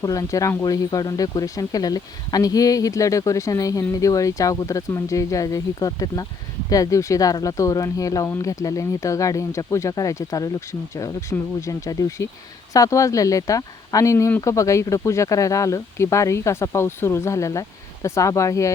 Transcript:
फुलांची रांगोळी ही काढून डेकोरेशन केलेलं आहे. आणि हे इथलं डेकोरेशन आहे, ह्यांनी दिवाळीच्या अगोदरच म्हणजे ज्या ज्या ही करतात ना त्याच दिवशी दाराला तोरण हे लावून घेतलेलं आहे. आणि इथं गाड्यांच्या पूजा करायची चालू लक्ष्मीपूजनच्या दिवशी 7 वाजलेले आहेत. आणि नेमकं बघा इकडं पूजा करायला आलं की बारीक असा पाऊस सुरू झालेला आहे. तसं आभाळ हे.